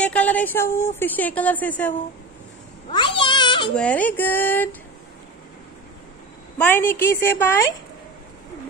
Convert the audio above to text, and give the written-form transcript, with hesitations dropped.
ఏ colour వేసావు? Fish ఏ colours వేసావు? Very good. Bye Nikki, say bye.